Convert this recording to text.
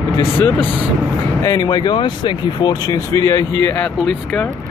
With this service. Anyway guys, thank you for watching this video here at Lithgow.